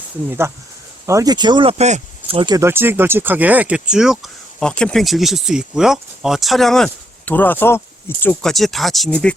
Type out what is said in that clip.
있습니다. 이렇게 개울 앞에 이렇게 널찍널찍하게 이렇게 쭉 캠핑 즐기실 수 있고요. 차량은 돌아서 이쪽까지 다 진입이